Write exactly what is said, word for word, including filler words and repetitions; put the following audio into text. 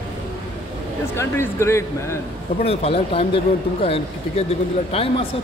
This country is great, man. पण फाल्यां time देखून तुमकां टिकेट देखून दिल्यार टायम आसा.